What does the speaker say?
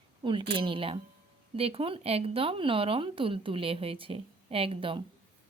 উল্টিয়ে নিলাম। দেখুন একদম নরম তুলতুলে হয়েছে একদম।